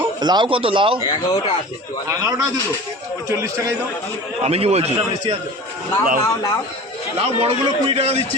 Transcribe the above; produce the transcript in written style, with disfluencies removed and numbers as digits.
লাউ কত লাউ? 11টা আছে। 11টা আছে তো, ওই 40 টাকাই দাও। আমি কি বলছি? বেশি আছে। লাউ লাউ লাউ। লাউ বড়গুলো 20 টাকা দিচ্ছি।